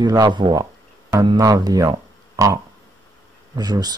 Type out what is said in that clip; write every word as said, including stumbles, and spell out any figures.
La voie. Un avion à. Je.